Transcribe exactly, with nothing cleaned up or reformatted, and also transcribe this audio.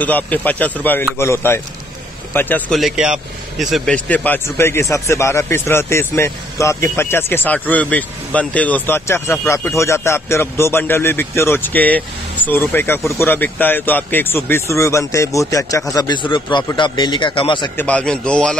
तो आपके पचास रुपये अवेलेबल होता है। पचास को लेके आप इसे बेचते पाँच रुपए के हिसाब से बारह पीस रहते इसमें, तो आपके पचास के साठ रुपये बनते हैं दोस्तों। अच्छा खासा प्रॉफिट हो जाता है आपके। तरफ दो बंडल भी बिकते रोज के, सौ रुपए का कुरकुरा बिकता है तो आपके एक सौ बीस रुपये बनते हैं। बहुत ही अच्छा खासा बीस रुपये प्रॉफिट आप डेली का कमा सकते हैं। बाद में दो वाला।